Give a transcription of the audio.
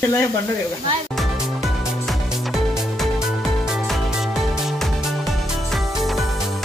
ल भन्नु।